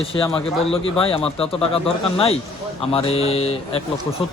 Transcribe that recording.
সে আমাকে বললো কি, ভাই আমার তো এত টাকা দরকার নাই, আমার 1,70,000।